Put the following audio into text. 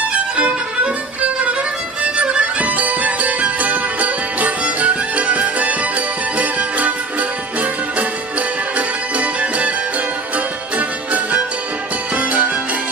(no speech)